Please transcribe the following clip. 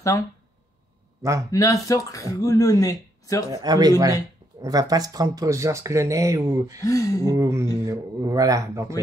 Non. Non, George Clooney. Ah oui, voilà. On va pas se prendre pour George Clooney ou voilà. Donc, oui.